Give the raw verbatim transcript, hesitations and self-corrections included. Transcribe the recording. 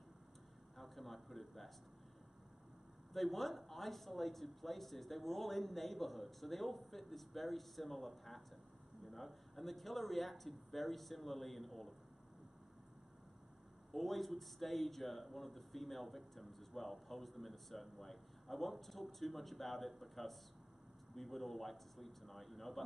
How can I put it best? They weren't isolated places, they were all in neighborhoods, so they all fit this very similar pattern, you know? And the killer reacted very similarly in all of them. Always would stage uh, one of the female victims as well, pose them in a certain way. I won't talk too much about it because we would all like to sleep tonight, you know, but.